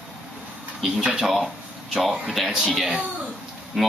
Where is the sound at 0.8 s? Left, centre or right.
Centre.